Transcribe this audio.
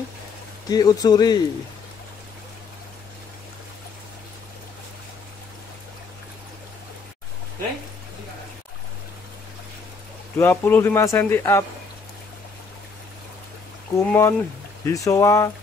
Ki Utsuri. 25 cm up. Kumon Hisoa